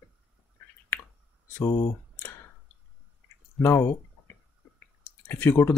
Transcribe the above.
So now if you go to